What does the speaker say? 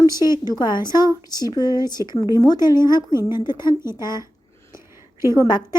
조금씩 누가 와서 집을 지금 리모델링 하고 있는 듯 합니다. 그리고.